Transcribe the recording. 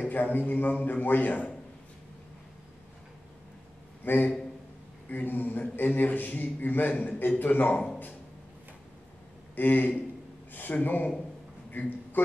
Un minimum de moyens, mais une énergie humaine étonnante. Et ce nom du